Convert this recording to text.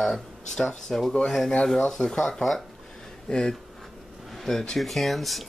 stuff. So we'll go ahead and add it all to the crock pot. The 2 cans.